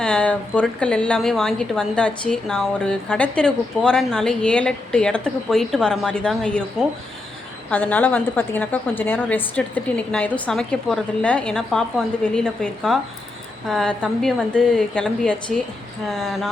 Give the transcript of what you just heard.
பொருட்கள் எல்லாமே வாங்கிட்டு வந்தாச்சு. நான் ஒரு கடைத்தெருவுக்கு போகிறேன்னாலே 7-8 இடத்துக்கு போயிட்டு வர மாதிரி தாங்க இருக்கும். அதனால் வந்து பார்த்திங்கனாக்கா கொஞ்சம் நேரம் ரெஸ்ட் எடுத்துகிட்டு இன்றைக்கி நான் எதுவும் சமைக்க போகிறதில்ல. ஏன்னா பாப்பா வந்து வெளியில் போயிருக்கா, தம்பியும் வந்து கிளம்பியாச்சு.